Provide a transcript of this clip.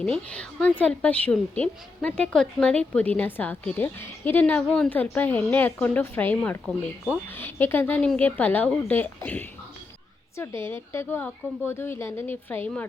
ಒಂದು ಸ್ವಲ್ಪ ಶುಂಠಿ ಮತ್ತು ಕೊತ್ತಂಬರಿ, ಪುದೀನ ಸಾಕಿದೆ. ಇದು ನಾವು ಒಂದು ಸ್ವಲ್ಪ ಎಣ್ಣೆ ಹಾಕ್ಕೊಂಡು ಫ್ರೈ ಮಾಡ್ಕೊಬೇಕು. ಏಕೆಂದರೆ ನಿಮಗೆ ಪಲಾವು ಡೈರೆಕ್ಟಾಗೂ ಹಾಕ್ಕೊಬೋದು, ಇಲ್ಲಾಂದರೆ ನೀವು ಫ್ರೈ.